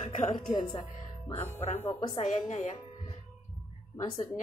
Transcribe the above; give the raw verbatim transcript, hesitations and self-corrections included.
Kak Ardiansa. Maaf kurang fokus sayanya ya. Maksudnya.